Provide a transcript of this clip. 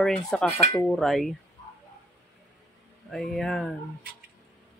Orange sa kakaturay. Ayan.